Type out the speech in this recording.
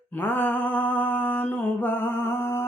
మానుభా.